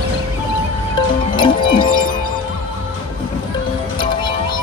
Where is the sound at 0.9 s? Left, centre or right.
Centre.